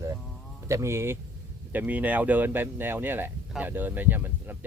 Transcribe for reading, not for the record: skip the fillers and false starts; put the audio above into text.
เลย จะมีแนวเดินไปแนวเนี้ยแหละ ครับ เนี่ยเดินไปเนี่ยมัน